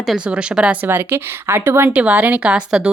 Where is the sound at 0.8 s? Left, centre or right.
Right.